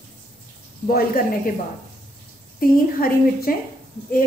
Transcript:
Boil करने के बाद। 3 हरी मिर्चें, एक।